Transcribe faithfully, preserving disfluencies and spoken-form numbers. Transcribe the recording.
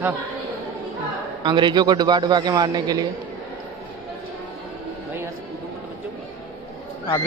था अंग्रेजों को डुबा डुबा के मारने के लिए। मैं यहाँ से कूदूंगा तो बच जाऊंगा। अभी।